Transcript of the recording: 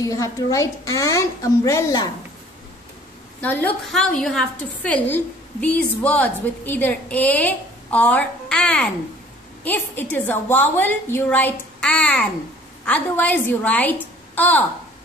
You have to write an umbrella. Now look how you have to fill these words with either a or an. If it is a vowel, you write an. Otherwise, you write a.